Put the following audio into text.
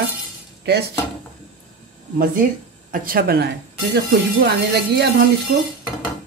Test मज़ीद अच्छा बनाए। जैसे खुशबू आने लगी है। अब हम इसको।